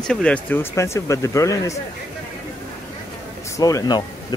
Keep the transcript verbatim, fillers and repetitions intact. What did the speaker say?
They're still expensive, but the Berlin is slowly, no, the